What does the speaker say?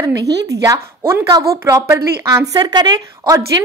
नहीं दिया उनका वो प्रॉपरली आंसर करे और जिन।